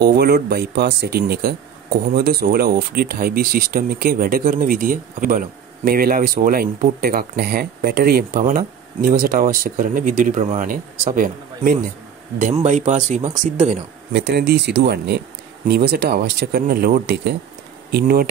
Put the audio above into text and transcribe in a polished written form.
ඕවර්ලෝඩ් bypass setting එක කොහොමද solar off grid hybrid system එකේ වැඩ කරන විදිය අපි බලමු. මේ වෙලාවේ සෝලාර් ඉන්පුට් එකක් නැහැ. බැටරියෙන් පමණක් නිවසට අවශ්‍ය කරන විදුලි ප්‍රමාණය සපයනවා. මෙන්න දැන් බයිපාස් වීමක් සිද්ධ වෙනවා. මෙතනදී සිදුවන්නේ නිවසට අවශ්‍ය කරන ලෝඩ් එක ඉන්වර්ටර්.